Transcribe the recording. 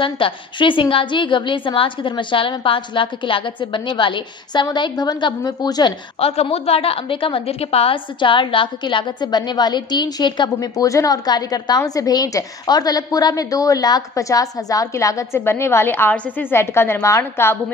संत श्री सिंगाजी गवली समाज की धर्मशाला में 5 लाख की लागत से बनने वाले सामुदायिक भवन का भूमि पूजन और कमोदवाड़ा अंबिका मंदिर के पास 4 लाख की लागत से बनने वाले टीन शेड का भूमि पूजन और कार्यकर्ताओं से भेंट और तलकपुरा में 2,50,000 की लागत से बनने वाले RCC set का निर्माण का भूमि